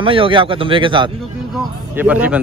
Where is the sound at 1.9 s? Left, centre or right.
Centre.